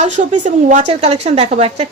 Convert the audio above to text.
Showpiece এবং ওয়াচের collection দেখাবো। একটা।